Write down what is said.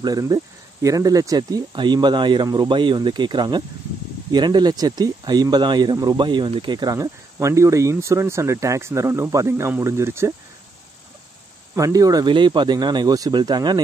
இருந்து 2,50,000 ரூபாய் வந்து கேட்குறாங்க. 2,50,000 ரூபாய் வந்து கேட்குறாங்க. வண்டியோட insurance and tax இந்த ரெண்டும் பார்த்தீங்கன்னா முடிஞ்சிருச்சு. வண்டியோட விலை பார்த்தீங்கன்னா நெகோசியபிள் தாங்க.